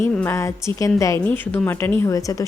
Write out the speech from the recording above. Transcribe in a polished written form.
Chicken দেয়নি, শুধু মাটনই হয়েছে। তো।